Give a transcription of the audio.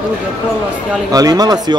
Druge okolnosti, ali... Ali imala si